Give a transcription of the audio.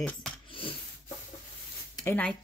And I